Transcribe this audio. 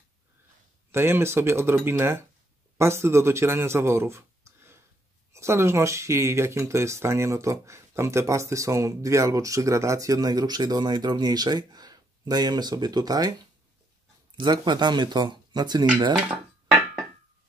Dajemy sobie odrobinę pasty do docierania zaworów. W zależności w jakim to jest stanie, no to tamte pasty są dwie albo trzy gradacje, od najgrubszej do najdrobniejszej. Dajemy sobie tutaj. Zakładamy to na cylinder.